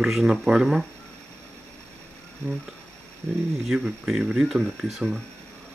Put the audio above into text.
Изображена пальма. Вот. И по ивриту написано.